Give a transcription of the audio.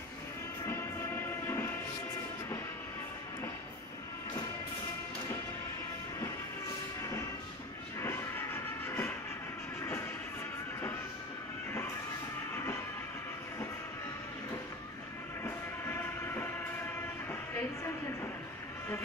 Ladies and gentlemen, the